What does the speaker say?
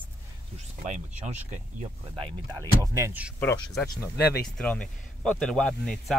Cóż, schowajmy książkę i opowiadajmy dalej o wnętrzu. Proszę, zacznę od lewej strony. Fotel ładny, cały.